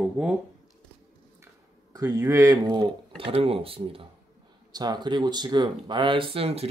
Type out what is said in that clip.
거고 그 이외에 뭐 다른 건 없습니다. 자, 그리고 지금 말씀드린